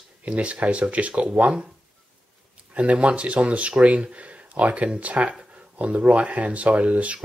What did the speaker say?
In this case I've just got one. And then once it's on the screen, I can tap on the right hand side of the screen.